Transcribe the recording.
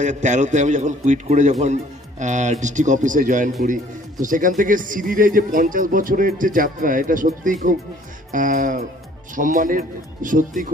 2013-তে আমি যখন কুইট করে যখন ডিস্ট্রিক্ট অফিসে জয়েন করি, তো সেখান থেকে সিরির এই যে 50 বছরের যে যাত্রা, এটা সত্যিই খুব সম্মানের, সত্যিই।